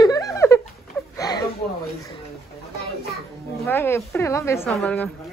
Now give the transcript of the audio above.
பாருங்க எப்படி எல்லாம் பேசுறான் பாருங்க.